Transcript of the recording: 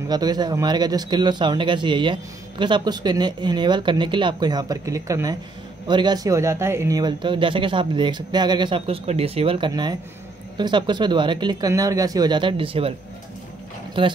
का। तो कैसे हमारे का जो स्क्रीन साउंड है कैसे यही है। तो कैसे आपको उसको इनेबल करने के लिए आपको यहाँ पर क्लिक करना है और गैस ये हो जाता है इनेबल। तो जैसे कि आप देख सकते हैं, अगर कैसे आपको उसको डिसेबल करना है तो कैसे आपको उस पर दोबारा क्लिक करना है और गैस ये हो जाता है डिसेबल। तो।